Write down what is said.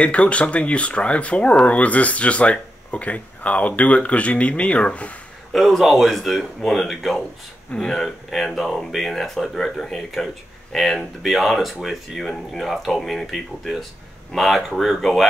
Head coach something you strive for, or was this just like, okay, I'll do it because you need me, or? It was always one of the goals, you know, and being athletic director and head coach. And to be honest with you, and you know, I've told many people this, my career goal